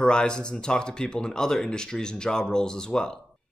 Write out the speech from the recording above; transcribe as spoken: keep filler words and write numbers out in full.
Horizons and talk to people in other industries and job roles as well.